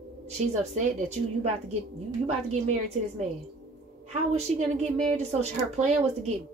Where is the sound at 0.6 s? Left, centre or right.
Right.